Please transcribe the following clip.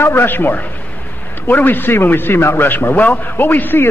Mount Rushmore. What do we see when we see Mount Rushmore? Well, what we see